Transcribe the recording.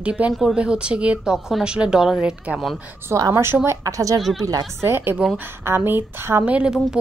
Depend করবে হচ্ছে গিয়ে তখন আসলে ডলার রেট কেমন। সো আমার সময় 8,000 রুপি লাগছে এবং আমি থামেল এবং